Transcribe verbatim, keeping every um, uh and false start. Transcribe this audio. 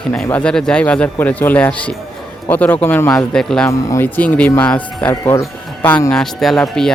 নাই। বাজারে যাই, বাজার করে চলে আসি। কত রকমের মাছ দেখলাম, ওই চিংড়ি মাছ, তারপর পাঙ্গাস, তেলাপিয়া।